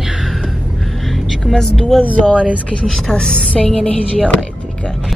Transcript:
Acho que umas 2 horas que a gente tá sem energia elétrica.